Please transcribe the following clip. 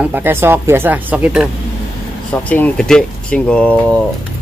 Pakai sok biasa, sok itu. Sok sing gede, sing go.